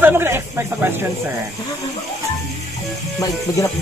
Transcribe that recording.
Saan mo na-expect sa question, sir?